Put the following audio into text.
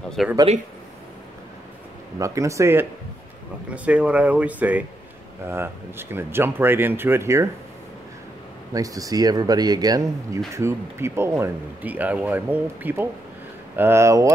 How's everybody? I'm not going to say it. I'm not going to say what I always say. I'm just going to jump right into it here. Nice to see everybody again, YouTube people and DIYMold people. What